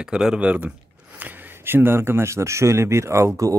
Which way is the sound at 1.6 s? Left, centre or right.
Right.